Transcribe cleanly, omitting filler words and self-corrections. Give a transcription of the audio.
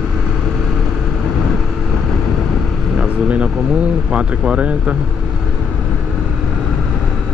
Gasolina comum, 4,40.